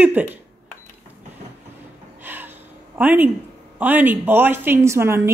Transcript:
Stupid. I only buy things when I need.